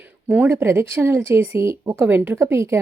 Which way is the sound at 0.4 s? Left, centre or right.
Right.